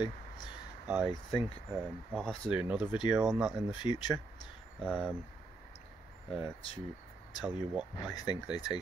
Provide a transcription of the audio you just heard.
I think I'll have to do another video on that in the future to tell you what I think they taste.